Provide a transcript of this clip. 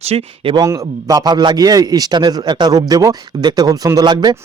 এবং বাফার লাগিয়ে স্ট্যান্ডের একটা রূপ দেবো, দেখতে খুব সুন্দর লাগবে।